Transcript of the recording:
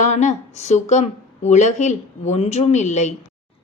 சுகம் உலகில் ஒன்றும் இல்லை.